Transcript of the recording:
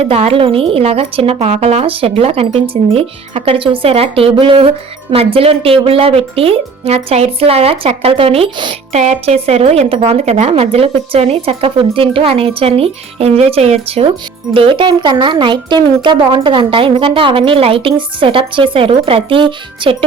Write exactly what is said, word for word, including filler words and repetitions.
దారిలోని ఇలాగా చిన్న పాకలా షెడ్లా కనిపించింది. అక్కడ చూసారా, టేబుల్ మధ్యలో టేబుల్ లా పెట్టి ఆ చైర్స్ లాగా చెక్కలతోని తయారు చేశారు. ఎంత బాగుంది కదా. మధ్యలో కూర్చొని చక్కగా ఫుడ్ తింటూ ఆ నేచర్ని ఎంజాయ్ చేయొచ్చు. డే టైం కన్నా నైట్ టైం ఇంకా బాగుంటదంట. ఎందుకంటే అవన్నీ లైటింగ్స్ సెటప్ చేశారు. ప్రతి చెట్టు.